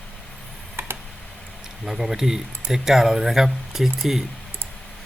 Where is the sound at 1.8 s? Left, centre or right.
Centre.